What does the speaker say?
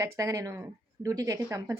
ఖచ్చితంగా నేను డ్యూటీకి అయితే కంపల్సరీ.